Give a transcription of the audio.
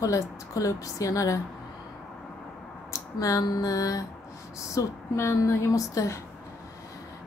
Kolla upp senare. Men jag måste.